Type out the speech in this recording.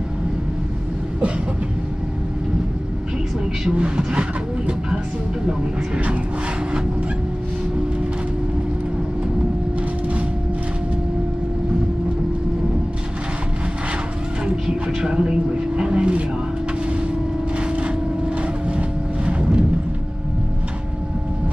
Please make sure you take all your personal belongings with you. Thank you for traveling with LNER.